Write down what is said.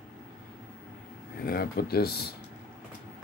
And then I put this.